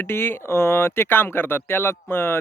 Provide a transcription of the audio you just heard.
ते काम करतात त्याला.